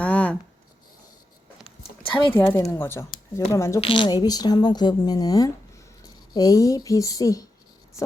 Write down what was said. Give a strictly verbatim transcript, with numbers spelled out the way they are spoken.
참이 돼야 되는 거죠. 그래서 이걸 만족하는 에이비씨를 한번 구해보면은 A, B, C.